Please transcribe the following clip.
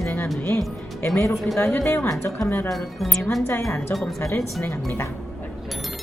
진행한 후에 MLOP가 휴대용 안저 카메라를 통해 환자의 안저 검사를 진행합니다.